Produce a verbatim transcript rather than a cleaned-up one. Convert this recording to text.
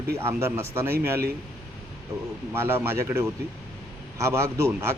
आमदार नसतानाही मिळाली, मला माझ्याकडे होती. हा भाग दोन. भाग.